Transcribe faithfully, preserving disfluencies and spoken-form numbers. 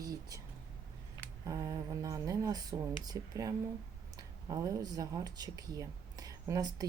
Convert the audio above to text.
Вона не на сонці прямо, але ось загарчик є. Вона стоїть.